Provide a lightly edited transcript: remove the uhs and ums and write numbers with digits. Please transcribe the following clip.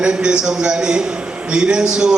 చేసాం కానీ క్లియరెన్స్.